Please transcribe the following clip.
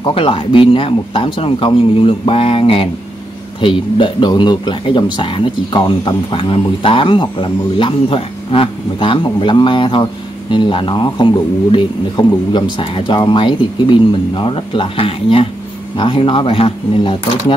Có cái loại pin á, 18650 nhưng mà dung lượng 3000 thì đổi ngược lại cái dòng xả nó chỉ còn tầm khoảng là 18 hoặc là 15 thôi ha, 18 hoặc 15 ma thôi, nên là nó không đủ điện, không đủ dòng xả cho máy thì cái pin mình nó rất là hại nha. Đó, Hiếu nói vậy ha, nên là tốt nhất.